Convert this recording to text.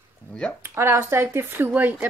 Ja. Og der er jo stadig det fluer i, der.